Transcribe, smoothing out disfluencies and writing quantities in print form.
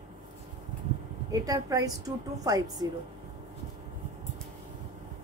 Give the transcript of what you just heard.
এটার প্রাইস 2250।